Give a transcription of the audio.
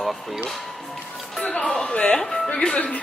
나왔고요. 왜요? 여기서.